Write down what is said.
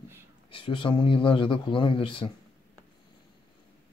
İstiyorsan bunu yıllarca da kullanabilirsin.